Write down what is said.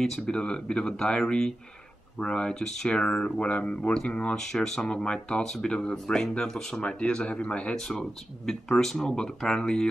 It's a bit of a diary where I just share what I'm working on, share some of my thoughts, a bit of a braindump of some ideas I have in my head. So it's a bit personal, but apparently